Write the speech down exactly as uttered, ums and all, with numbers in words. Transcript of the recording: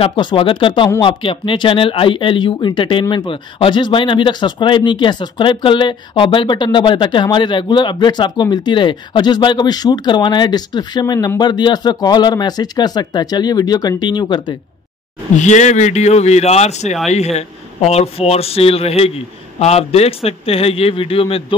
आपका स्वागत करता हूं आपके अपने channel I L U entertainment पर। और जिस भाई ने अभी तक सब्सक्राइब नहीं किया, सब्सक्राइब कर ले और बेल बटन दबा ले ताकि हमारी रेगुलर अपडेट्स आपको मिलती रहे। और जिस भाई को भी शूट करवाना है, डिस्क्रिप्शन में नंबर दिया, उस पर कॉल और मैसेज कर सकता है। चलिए वीडियो कंटिन्यू करते। ये वीडियो विरार से आई है और फॉर सेल रहेगी। आप देख सकते हैं ये वीडियो में दो।